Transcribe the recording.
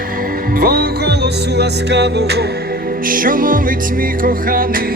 Твого голосу ласкавого, що мовить мій коханий.